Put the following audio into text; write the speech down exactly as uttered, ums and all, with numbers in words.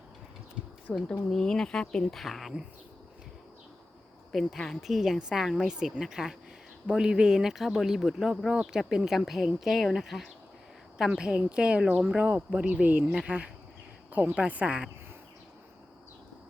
ส่วนตรงนี้นะคะเป็นฐาน เป็นฐานที่ยังสร้างไม่เสร็จนะคะ บริเวณนะคะ บริบทรอบๆจะเป็นกำแพงแก้วนะคะ กำแพงแก้วล้อมรอบบริเวณนะคะ ของปราสาท